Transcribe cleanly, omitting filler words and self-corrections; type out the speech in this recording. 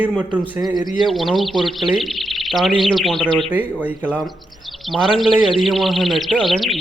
மற்றும் சிறிய உணவுப் பொருட்களை, தானியங்கள் போன்றவற்றை வைக்கலாம். மரங்களை அதிகமாக நட்டு அதன்.